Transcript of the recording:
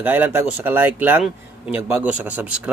Gaya lang tag usa ka like lang, unyag bago sa ka-subscribe.